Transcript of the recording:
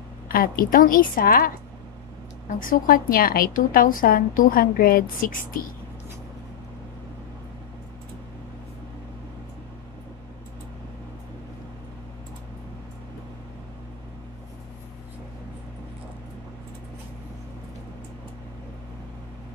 At itong isa, ang sukat niya ay 2,260.